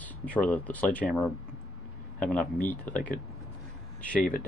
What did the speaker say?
I'm sure that the sledgehammer would have enough meat that I could shave it